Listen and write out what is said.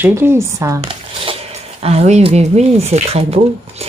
Joli ça. Ah oui, oui, oui, c'est très beau.